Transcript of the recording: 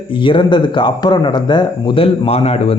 இறந்ததுக்கு அப்புறம் நடந்த முதல் மாநாடு.